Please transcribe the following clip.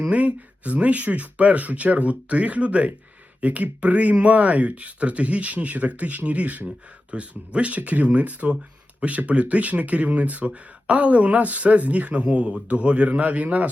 Війни знищують в першу чергу тих людей, які приймають стратегічні чи тактичні рішення. Тобто вище керівництво, вище політичне керівництво. Але у нас все з ніг на голову. Договірна війна.